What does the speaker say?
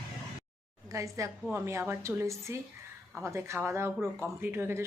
Guys দেখো আমি আবার চলে এসেছি। আমাদের খাওয়া দাওয়া পুরো কমপ্লিট হয়ে গেছে।